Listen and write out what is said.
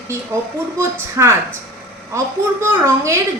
একটি অপূর্ব ছাঁচ, অপূর্ব রঙের।